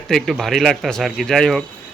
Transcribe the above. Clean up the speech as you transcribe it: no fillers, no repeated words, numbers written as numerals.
একটু ভারী লাগতেছে আর কি। যাই হোক।